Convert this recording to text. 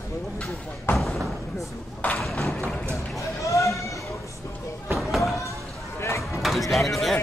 He's got it again.